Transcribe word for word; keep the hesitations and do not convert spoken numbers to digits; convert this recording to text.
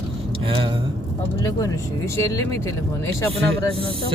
He. Ha böyle konuşuyor. Hiç ellemiyor telefonu. Eşabına bırakın.